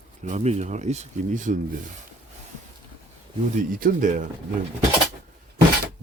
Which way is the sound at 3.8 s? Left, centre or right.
Right.